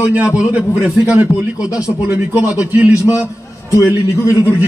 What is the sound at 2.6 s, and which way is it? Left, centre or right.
Speech, centre.